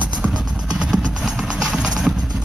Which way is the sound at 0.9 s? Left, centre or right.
Centre.